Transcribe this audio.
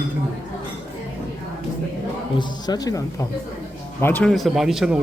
싸진 않다. 11,000원에서 12,000원.